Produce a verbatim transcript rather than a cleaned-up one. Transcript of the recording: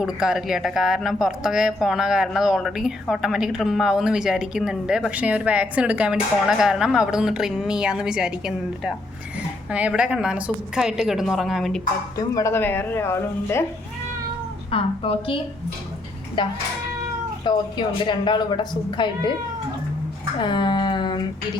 കൊടുക്കാറില്ല കേട്ടോ. കാരണം പുറത്തൊക്കെ പോണ കാരണം അത് already automatic trim ആവുമെന്ന് വിചാരിക്കുന്നുണ്ട്. പക്ഷേ ഞാൻ ഒരു വാക്സിൻ എടുക്കാൻ വേണ്ടി പോണ കാരണം അവിടെ ഒന്ന് ട്രിം ചെയ്യാമെന്ന് വിചാരിക്കുന്നുണ്ട് കേട്ടോ. അങ്ങനെ ഇവിടെ കണ്ടാൽ സുഖമായിട്ട് കിടന്നുറങ്ങാൻ വേണ്ടി പറ്റും. ഇവിടെ ദാ വേറൊരാളുണ്ട്. ആ ടോക്കി, ഇതാ ടോക്കിയുണ്ട്. രണ്ടാളും ഇവിടെ സുഖമായിട്ട്.